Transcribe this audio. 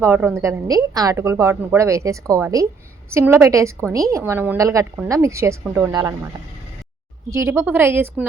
Powder ఉంది కదండి, ఆ అటుకుల పౌడర్ని కూడా వేసేసుకోవాలి. సిమ్లో పెట్టేసుకొని మనం ఉండలు కట్టకుండా మిక్స్ చేసుకుంటూ ఉండాలన్నమాట. జీడిపప్పు ఫ్రై చేసుకున్న.